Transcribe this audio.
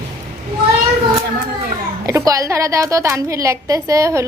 একটু কয়েল ধরা দাও তো, তানভীর লাগতেছে হলো।